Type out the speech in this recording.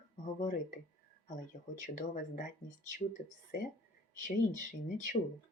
Говорити, але його чудова здатність чути все, що інші не чули.